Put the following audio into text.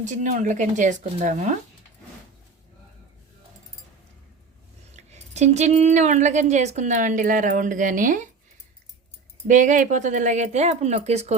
చిన్న ఉండల కింద చేసుకుందాము. చిన్న చిన్న ఉండల కింద చేసుకుందామండి ఇలా రౌండ్గాని. బేగా అయిపోతుంది ఇలాగైతే. అప్పుడు నొక్కేసుకో.